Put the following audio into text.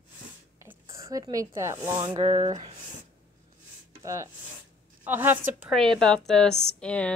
I could make that longer, but I'll have to pray about this and